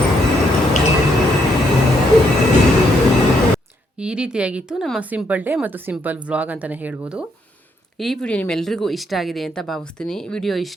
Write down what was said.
ಈ ರೀತಿಯಾಗಿತ್ತು ನಮ್ಮ simple day ಮತ್ತು ಸಿಂಪಲ್ ವ್ಲಾಗ್ ಅಂತಲೇ ಹೇಳ್ಬೋದು. ಈ ವಿಡಿಯೋ ನಿಮ್ಮೆಲ್ರಿಗೂ ಇಷ್ಟ ಆಗಿದೆ ಅಂತ ಭಾವಿಸ್ತೀನಿ. ವಿಡಿಯೋ ಇಷ್ಟ.